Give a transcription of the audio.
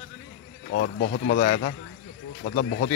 और बहुत मज़ा आया था, मतलब बहुत ही।